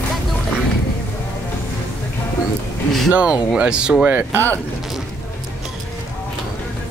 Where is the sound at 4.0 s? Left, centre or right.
Right.